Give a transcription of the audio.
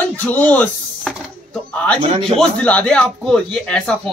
जोश, तो आज जोश दिला दे आपको ये ऐसा फोन।